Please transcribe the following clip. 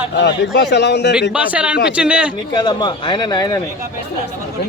Big boss ఎలా ఉంది? Big boss ఎలా అనిపించింది? నీకు కాదమ్మా, ఆయననే.